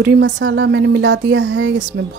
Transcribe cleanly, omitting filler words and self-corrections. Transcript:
पूरी मसाला मैंने मिला दिया है। इसमें।